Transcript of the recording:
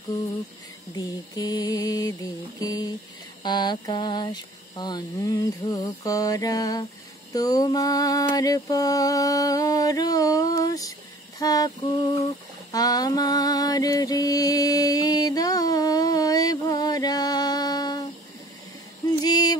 দিকে দিকে আকাশ অন্ধ করা তোমার পরশ থাকুক আমার হৃদয় ভরা।